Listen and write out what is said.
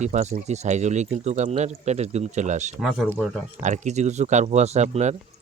5 ইঞ্চি size হলেই কিন্তু আপনার পেটের ডিম চলে আসে। মাছের উপর এটা। আর কিছু কিছু কার্পু আছে আপনার।